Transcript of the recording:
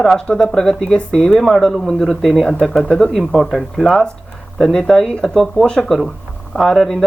ರಾಷ್ಟ್ರದ ಪ್ರಗತಿಗೆ ಸೇವೆ ಮಾಡಲು ಮುಂದಿರುತ್ತೇನೆ ಅಂತಕ್ಕಂಥದ್ದು ಇಂಪಾರ್ಟೆಂಟ್. ಲಾಸ್ಟ್, ತಂದೆ ತಾಯಿ ಅಥವಾ ಪೋಷಕರು 6ರಿಂದ.